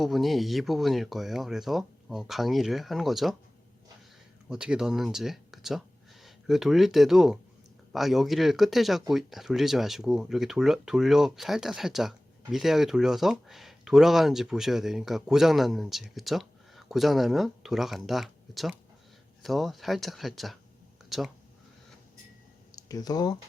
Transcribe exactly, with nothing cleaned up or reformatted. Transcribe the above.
부분이 이 부분일 거예요. 그래서 어, 강의를 하는 거죠. 어떻게 넣는지, 그쵸? 그리고 돌릴 때도 막 여기를 끝에 잡고 돌리지 마시고 이렇게 돌려, 돌려 살짝 살짝 미세하게 돌려서 돌아가는지 보셔야 돼요. 그러니까 고장 났는지, 그쵸? 고장 나면 돌아간다, 그쵸? 그래서 살짝 살짝, 그쵸? 그래서.